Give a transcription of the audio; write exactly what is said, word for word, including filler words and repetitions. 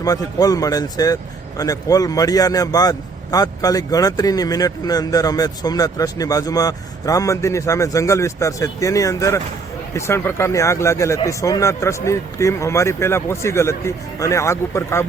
માંથી કોલ મળેલ છે અને કોલ મળ્યાને બાદ તાત્કાલિક ગણતરીની મિનિટની અંદર અમે સોમનાથ ટ્રસ્ટની બાજુમાં રામ મંદિરની સામે જંગલ વિસ્તાર છે, તેની અંદર ભીષણ પ્રકારની આગ લાગેલ હતી. સોમનાથ ટ્રસ્ટની ટીમ અમારી પહેલાં પહોંચી ગયેલ હતી અને આગ ઉપર કાબુ.